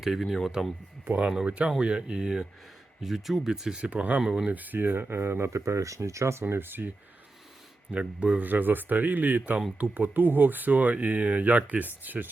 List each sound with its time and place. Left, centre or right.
0.0 s speech: centre
1.5 s speech: right
3.0 s speech: centre
3.8 s speech: right
4.3 s speech: centre
4.5 s speech: right
5.5 s speech: right
6.5 s speech: right
7.9 s speech: right
8.4 s speech: right